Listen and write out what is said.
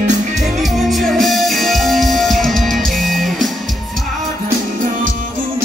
Can you put your hands up?